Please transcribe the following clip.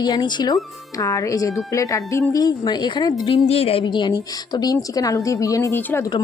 বিরিয়ানি ছিল, আর এই যে 2 প্লেট আর ডিম দিয়েই, মানে এখানে ডিম দিয়েই দেয় বিরিয়ানি। তো ডিম চিকেন আলু দিয়ে বিরিয়ানি দিয়েছিলো, আর দুটো।